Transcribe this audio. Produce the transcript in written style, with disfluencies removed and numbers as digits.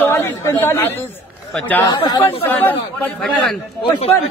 44, 45, 50, 55, 55, 55।